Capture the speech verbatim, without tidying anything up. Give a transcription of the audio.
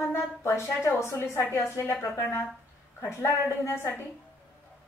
पैशाच्या वसुलीसाठी असलेल्या प्रकरणात खटला लढविण्यासाठी.